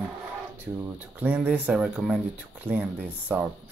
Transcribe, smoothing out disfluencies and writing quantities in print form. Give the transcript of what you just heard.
To clean this, I recommend you to clean this